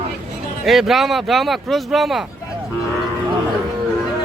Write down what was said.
এই Brahma, Brahma cross Brahma.